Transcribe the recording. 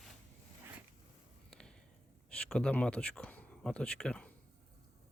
Шкода маточку. Маточка.